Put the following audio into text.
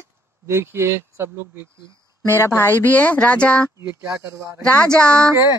देखिए सब लोग देखिए, मेरा भाई भी है राजा। ये क्या करवा रहे हैं राजा।